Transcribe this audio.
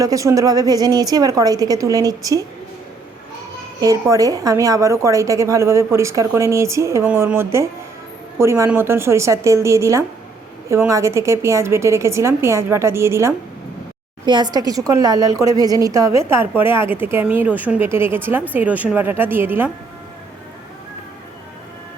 সুন্দরভাবে ভেজে নিয়েছি, এবার কড়াই থেকে তুলে নিচ্ছি। এরপরে আমি আবারও কড়াইটাকে ভালোভাবে পরিষ্কার করে নিয়েছি এবং ওর মধ্যে পরিমাণ মতন সরিষার তেল দিয়ে দিলাম এবং আগে থেকে পেঁয়াজ বেটে রেখেছিলাম, পেঁয়াজ বাটা দিয়ে দিলাম। পেঁয়াজটা কিছুক্ষণ লাল লাল করে ভেজে নিতে হবে। তারপরে আগে থেকে আমি রসুন বেটে রেখেছিলাম, সেই রসুন বাটাটা দিয়ে দিলাম।